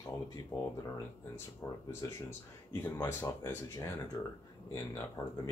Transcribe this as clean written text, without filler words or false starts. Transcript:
All the people that are in supportive positions, even myself as a janitor in part of the